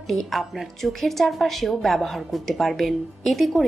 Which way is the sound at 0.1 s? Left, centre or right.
Centre.